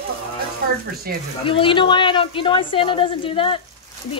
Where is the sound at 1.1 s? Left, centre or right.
Right.